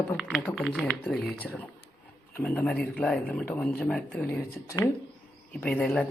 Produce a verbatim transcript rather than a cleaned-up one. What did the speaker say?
பருப்பு மட்டும் கொஞ்சம் எடுத்து வெளியே வச்சிடணும். நம்ம இந்த மாதிரி இருக்கலாம், இதில் மட்டும் கொஞ்சமாக எடுத்து வெளியே வச்சுட்டு இப்போ இதை எல்லாத்தையும்.